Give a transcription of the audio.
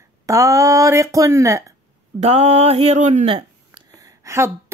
طارق، ظاهر، حظ.